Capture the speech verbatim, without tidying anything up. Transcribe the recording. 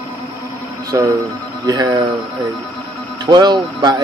So you have a twelve by